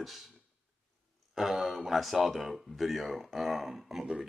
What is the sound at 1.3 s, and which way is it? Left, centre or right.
Speech, centre.